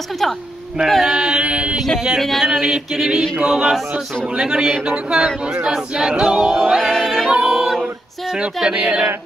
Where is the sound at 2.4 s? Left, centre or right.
Centre.